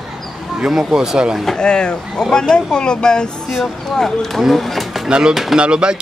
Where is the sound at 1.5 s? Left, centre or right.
Left.